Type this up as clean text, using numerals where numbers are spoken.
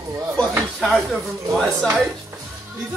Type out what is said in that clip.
Fucking character from Ice Age.